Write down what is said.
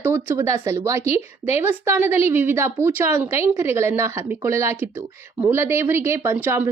ರಥೋತ್ಸವದ ಸಲುವಾಗಿ ದೇವಸ್ಥಾನದಲ್ಲಿ ವಿವಿಧ ಪೂಜಾ ಕೈಂಕರ್ಯಗಳನ್ನು ಹಮ್ಮಿಕೊಳ್ಳಲಾಗಿತ್ತು. ಮೂಲದೇವರಿಗೆ ಪಂಚಾಮೃತ.